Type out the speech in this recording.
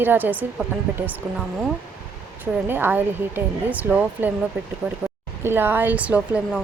చేసి పక్కన పెట్టేసుకున్నాము. చూడండి, ఆయిల్ హీట్ అయింది. స్లో ఫ్లేమ్లో పెట్టుకొని ఇలా ఆయిల్ స్లో ఫ్లేమ్లో.